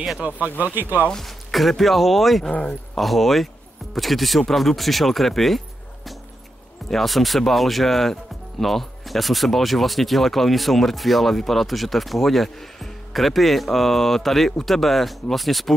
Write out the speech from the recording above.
Je to fakt velký klaun. Krepy, ahoj! Ahoj. Počkej, ty jsi opravdu přišel, Krepy? Já jsem se bál, že... No, já jsem se bál, že vlastně tihle klauni jsou mrtví, ale vypadá to, že to je v pohodě. Krepy, tady u tebe vlastně spousta